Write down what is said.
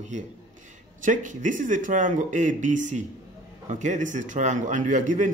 Here. Check, this is a triangle ABC. Okay, this is a triangle, and we are given